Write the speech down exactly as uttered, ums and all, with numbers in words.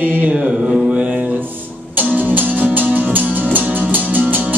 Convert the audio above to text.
With.